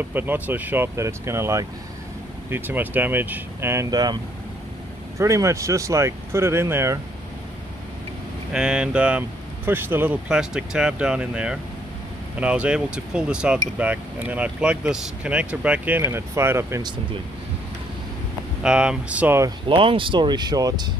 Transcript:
But not so sharp that it's gonna like do too much damage. And pretty much just like put it in there and push the little plastic tab down in there, and I was able to pull this out the back, and then I plugged this connector back in and it fired up instantly. So long story short,